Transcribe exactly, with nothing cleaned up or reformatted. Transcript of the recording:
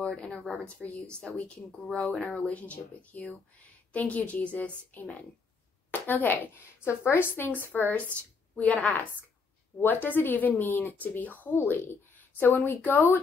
And a reverence for you so that we can grow in our relationship with you. Thank you, Jesus. Amen. Okay, so first things first, we gotta ask, what does it even mean to be holy? So when we go